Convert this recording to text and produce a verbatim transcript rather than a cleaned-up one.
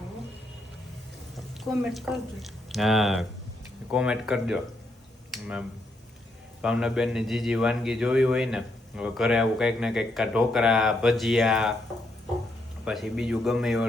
Comment કરજો. હા, comment કરજો. એમાં ભાવનાબેનની જીજી વાનગી જોવી હોય ને, હવે ઘરે આવું કંઈક ને કંઈક, કા ઢોકળા, ભજીયા, પછી બીજું ગમે એવું.